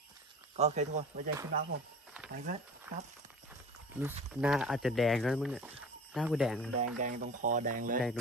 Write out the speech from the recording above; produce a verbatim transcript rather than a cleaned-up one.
ก็โอเคทุกคนไว้เจอกันคลิปหน้าครับผมไปเพื่อนครับ รู้สึกหน้าอาจจะแดงแล้วมั้งเนี่ยหน้ากูแดง แดงแดงตรงคอแดงเลย แดง